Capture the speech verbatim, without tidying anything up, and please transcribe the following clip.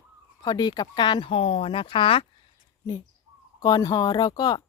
พอดีกับการห่อนะคะ นี่ ก่อนห่อเราก็